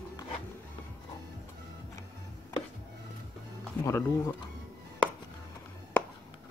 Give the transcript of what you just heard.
Oh, ada dua.